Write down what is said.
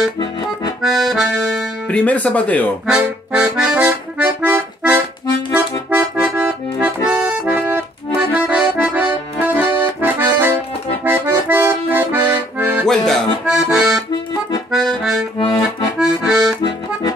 Primer zapateo. Vuelta.